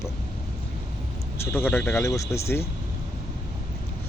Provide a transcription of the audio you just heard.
ছোটোখাটো একটা কালীবোস পাইছি।